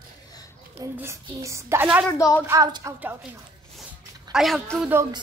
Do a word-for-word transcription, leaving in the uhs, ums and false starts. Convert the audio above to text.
And this is the another dog. Ouch, ouch, ouch. I have two dogs.